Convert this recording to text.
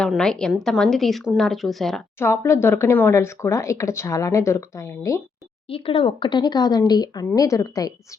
ఉన్నాయి. ఎంతమంది తీసుకున్నారో చూసారా? షాప్లో దొరకని మోడల్స్ కూడా ఇక్కడ చాలానే దొరుకుతాయండి. ఇక్కడ ఒక్కటని కాదండి, అన్నీ దొరుకుతాయి.